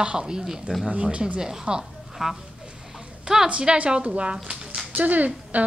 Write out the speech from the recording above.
好一点，等它好一点。现在好，好。通常脐带消毒啊，就是。